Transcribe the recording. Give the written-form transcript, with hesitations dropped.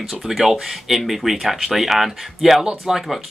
Up for the goal in midweek actually, and yeah, a lot to like about